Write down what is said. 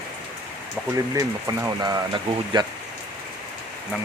Makulimlim na panahon na naghuhudyat ng